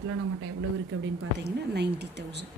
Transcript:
நம்மகிட்ட எவ்வளோ இருக்குது அப்படின்னு பார்த்தீங்கன்னா 90,000.